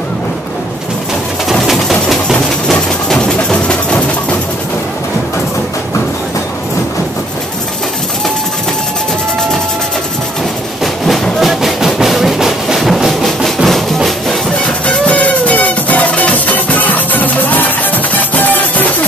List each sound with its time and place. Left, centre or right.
1.7 s a sound: centre
2.7 s music: centre
11.3 s music: centre
15.0 s music: left